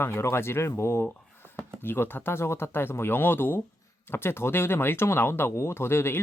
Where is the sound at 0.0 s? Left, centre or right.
Left.